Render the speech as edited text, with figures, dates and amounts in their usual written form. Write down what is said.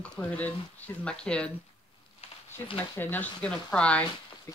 Included. She's my kid. She's my kid. Now she's going to cry.